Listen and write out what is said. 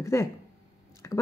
هكذاك.